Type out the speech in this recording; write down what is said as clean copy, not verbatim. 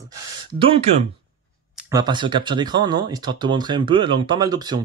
Donc, on va passer aux captures d'écran, non? Histoire de te montrer un peu. Donc, pas mal d'options.